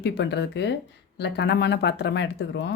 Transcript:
பண்ணுறதுக்கு நல்லா கனமான பாத்திரமாக எடுத்துக்கிறோம்.